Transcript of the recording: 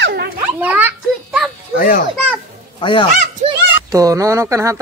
ᱟᱭᱟ, ᱟᱭᱟ᱾ ᱛᱚ ᱱᱚᱜᱼᱚ ᱱᱚᱝᱠᱟ ᱱᱟᱦᱟᱜ᱾